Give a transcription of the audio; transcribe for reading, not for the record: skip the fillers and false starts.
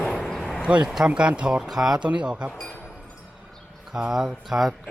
ก็จะทำการถอดขาตรงนี้ออกครับ ขา